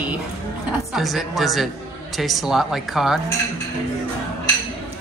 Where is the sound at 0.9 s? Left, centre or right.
Centre.